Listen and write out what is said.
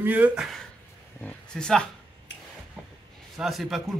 Mieux, c'est ça. Ça, c'est pas cool.